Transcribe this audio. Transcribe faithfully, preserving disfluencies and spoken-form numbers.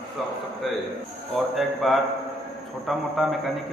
ऐसा हो सकता है। और एक बार छोटा मोटा मैकेनिक।